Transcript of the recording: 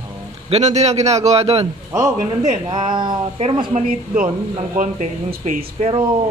Ganon din ang ginagawa doon. Oo, oh, ganun din. Pero mas maliit doon ng konti yung space. Pero